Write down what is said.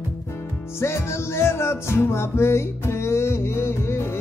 Send a letter to my baby.